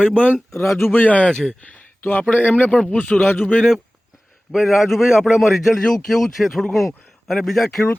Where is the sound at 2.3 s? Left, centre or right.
Left.